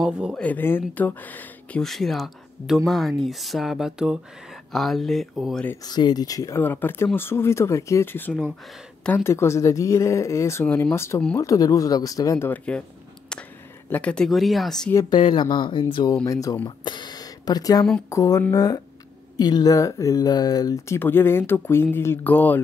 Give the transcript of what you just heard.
Nuovo evento che uscirà domani sabato alle ore 16. Allora, partiamo subito perché ci sono tante cose da dire e sono rimasto molto deluso da questo evento perché la categoria sì è bella, ma insomma. Partiamo con il tipo di evento, quindi il gol.